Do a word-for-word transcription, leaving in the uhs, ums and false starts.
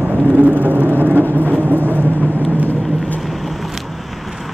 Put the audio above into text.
(no speech)